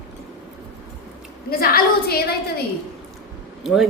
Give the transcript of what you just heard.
ఇంకా చాలు, చేదవుతుంది. ఓయ్.